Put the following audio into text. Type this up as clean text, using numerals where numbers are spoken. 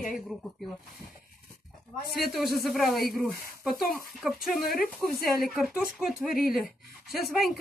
Я игру купила. Света уже забрала игру. Потом копченую рыбку взяли, картошку отварили. Сейчас Ванька.